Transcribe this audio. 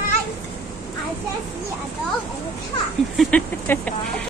I just see a dog and a cat.